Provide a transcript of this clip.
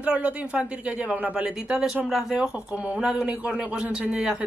Un lote infantil que lleva una paletita de sombras de ojos como una de unicornio que os enseñé ya hace